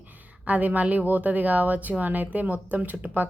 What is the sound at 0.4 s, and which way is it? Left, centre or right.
Speech, right.